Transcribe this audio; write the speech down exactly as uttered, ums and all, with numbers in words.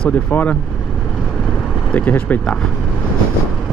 Sou de fora, tem que respeitar.